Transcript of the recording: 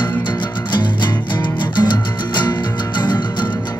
(no speech)